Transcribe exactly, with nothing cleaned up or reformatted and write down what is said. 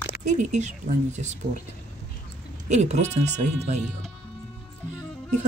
Или Иж Планете Спорт. Или просто на своих двоих. Их.